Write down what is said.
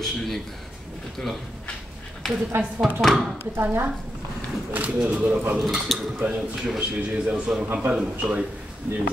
Silnik. To tyle. Drodzy Państwo, czas na pytania. Panie trenerze, do Rafała Dobruckiego pytanie, co się właściwie dzieje z Jarosławem Hampelem, bo wczoraj, nie wiem,